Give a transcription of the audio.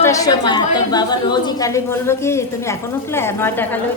সময় তোর বাবা রোজই খালি বলবে কি তুমি এখন উঠলে 9টা খালি।